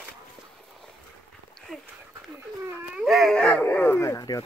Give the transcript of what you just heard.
はい、ありがとう。